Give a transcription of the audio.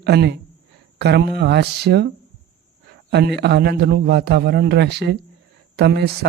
અને ઘરમાં હાસ્ય અને આનંદનું વાતાવરણ રહેશે. તમે.